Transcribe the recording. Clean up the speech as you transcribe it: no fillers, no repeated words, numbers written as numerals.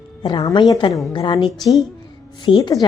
రామయ్య తన ఉంగరాన్నిచ్చి సీత.